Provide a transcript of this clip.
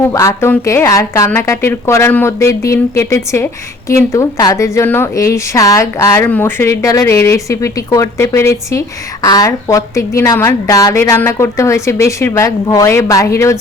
খুব আতঙ্কে আর কান্নাকাটির করার মধ্যে দিন কেটেছে, কিন্তু তাদের জন্য এই শাক আর মসুরির ডালের এই রেসিপিটি করতে পেরেছি। আর প্রত্যেক দিন আমার ডালে রান্না করতে হয়েছে বেশিরভাগ, ভয়ে বাহিরেও।